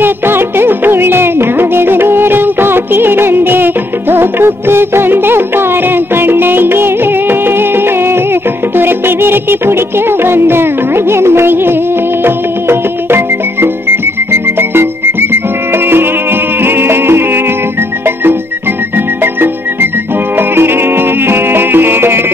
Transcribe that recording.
காட்டுக்குள்ள நான் வெகு நேரம் காத்திருந்தேன். தோப்புக்கு சொந்தக்காரன் கண்ணையே துரத்தி விரட்டி பிடிக்க வந்தா என்னையே.